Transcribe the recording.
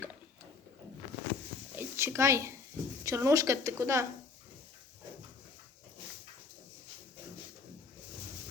Чекай, Чорнушка, ти куди?